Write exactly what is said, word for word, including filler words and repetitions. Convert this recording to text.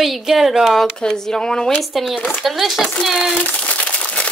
You get it all because you don't want to waste any of this deliciousness.